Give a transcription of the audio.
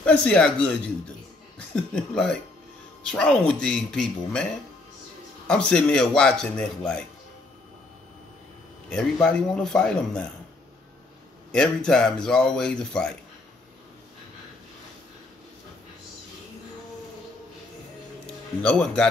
Let's see how good you do. Like, what's wrong with these people, man? I'm sitting here watching this like, everybody want to fight them now. Every time is always a fight. Noah got